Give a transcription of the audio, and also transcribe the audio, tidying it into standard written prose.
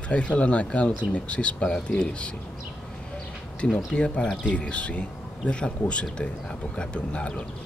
Θα ήθελα να κάνω την εξής παρατήρηση, την οποία παρατήρηση δεν θα ακούσετε από κάποιον άλλον.